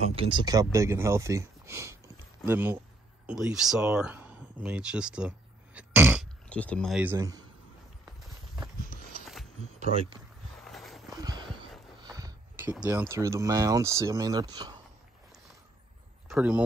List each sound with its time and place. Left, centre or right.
0.1 s speech: right; by 6.2 s centre
6.5 s speech: centre
10.6 s a sound: centre
11.1 s a sound: centre
12.0 s speech: centre
16.3 s a man's voice: centre